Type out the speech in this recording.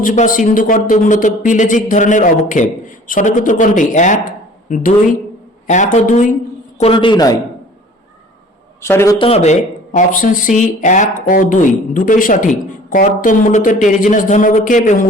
বা সিন্ধু কর্দম মূলত পিলেজিক ধরনের অবক্ষেপ। সঠিক উত্তর কোনটি? 1, 2, 1 ও 2, কোনটি নয়। সঠিক উত্তর হবে অপশন সি, 1 ও 2 দুটোই সঠিক। কর্দম মূলত টেরিজিনাস ধরনের অবক্ষেপ এবং